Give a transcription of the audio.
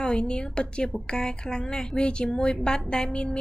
នាងពិតជាពូកែខ្លាំងណាស់វាយជាមួយបាត់ដែលមាន។